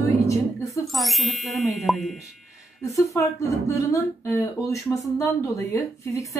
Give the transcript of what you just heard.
İçin ısı farklılıkları meydana gelir. Isı farklılıklarının oluşmasından dolayı fiziksel